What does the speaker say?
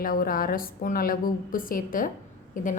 ஒரு அரை ஸ்பூன் அளவு உப்பு சேர்த்து இதை.